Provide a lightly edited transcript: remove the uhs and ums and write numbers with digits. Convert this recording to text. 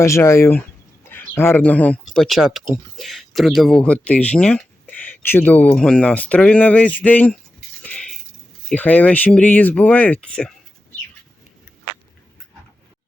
Бажаю гарного початку трудового тижня, чудового настрою на весь день. І хай ваші мрії збуваються.